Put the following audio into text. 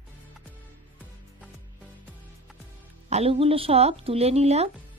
আলুগুলো সব তুলে নিলাম।